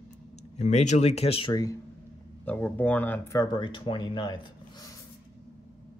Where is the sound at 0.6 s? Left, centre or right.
Left.